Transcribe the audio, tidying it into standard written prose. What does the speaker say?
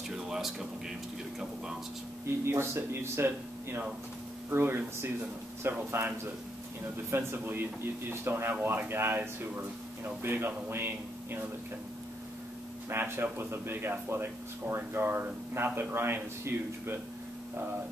Here the last couple games to get a couple bounces. You've said, you know, earlier in the season several times that, you know, defensively you just don't have a lot of guys who are, you know, big on the wing, you know, that can match up with a big athletic scoring guard. And not that Ryan is huge, but